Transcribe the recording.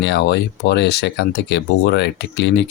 নেওয়া হয়। পরে সেখান থেকে বগুড়ার একটি ক্লিনিক।